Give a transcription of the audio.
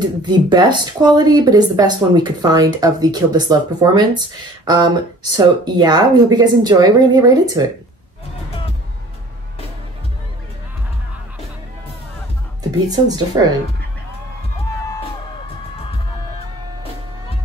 The best quality, but is the best one we could find of the Kill This Love performance. So yeah, we hope you guys enjoy. We're gonna get right into it. The beat sounds different.